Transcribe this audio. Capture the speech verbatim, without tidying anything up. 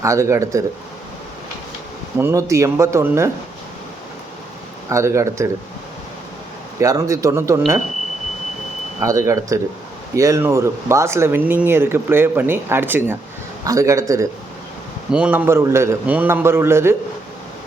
அதுக்கு அடுத்தது முந்நூற்றி எண்பத்தொன்று. அதுக்கு அடுத்தது இரநூத்தி தொண்ணூத்தொன்று. அதுக்கு அடுத்தது ஏழ்நூறு. பாஸில் வின்னிங்கும் இருக்குது, ப்ளே பண்ணி அடிச்சுங்க. அதுக்கு அடுத்தது மூணு நம்பர் உள்ளது, மூணு நம்பர் உள்ளது.